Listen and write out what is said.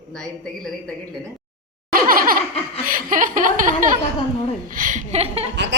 ನಾ ಇನ್ ತೆಗಿಲ್ಲ, ನೀ ತೆಗಿಡ್ಲೇನ? ನೋಡಿ.